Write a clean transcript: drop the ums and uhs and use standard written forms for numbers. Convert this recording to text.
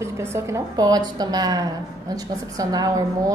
De pessoa que não pode tomar anticoncepcional, hormônio.